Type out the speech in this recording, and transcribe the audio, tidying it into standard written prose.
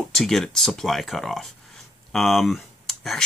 To get its supply cut off.